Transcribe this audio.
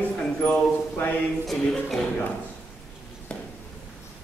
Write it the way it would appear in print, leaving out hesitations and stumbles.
And girls playing in its courtyards.